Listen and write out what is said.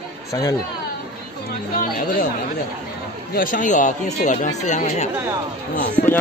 3600。买不了，买不了。你要想要，给你凑个整4000块钱，行吧？